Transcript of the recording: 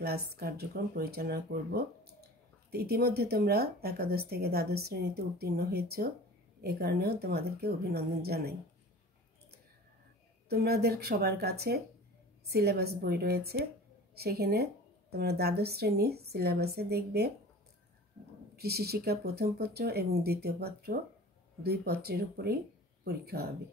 Class কার্যক্রম পরিচালনা করব। তো ইতিমধ্যে তোমরা একাদশ থেকে দ্বাদশ শ্রেণীতে উত্তীর্ণ হয়েছ, এ কারণেও তোমাদেরকে অভিনন্দন জানাই। তোমাদের সবার কাছে সিলেবাস বই রয়েছে, সেখানে তোমরা দ্বাদশ শ্রেণী সিলেবাসে দেখবে কৃষি শিক্ষা প্রথম পত্র এবং দ্বিতীয় পত্র, দুই পত্রের উপরেই পরীক্ষা হবে।